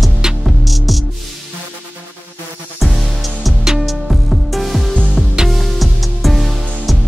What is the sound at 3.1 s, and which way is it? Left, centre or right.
Music, centre.